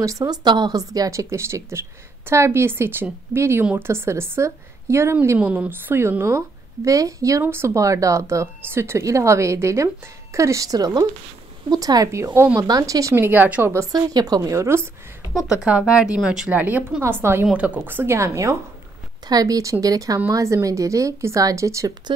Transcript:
Kullanırsanız daha hızlı gerçekleşecektir. Terbiyesi için bir yumurta sarısı, yarım limonun suyunu ve yarım su bardağı da sütü ilave edelim. Karıştıralım. Bu terbiye olmadan çeşminigar çorbası yapamıyoruz. Mutlaka verdiğim ölçülerle yapın. Asla yumurta kokusu gelmiyor. Terbiye için gereken malzemeleri güzelce çırptık.